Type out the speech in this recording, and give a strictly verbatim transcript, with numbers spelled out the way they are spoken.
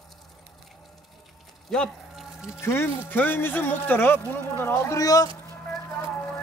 Ya köyüm, köyümüzün muhtarı bunu buradan aldırıyor.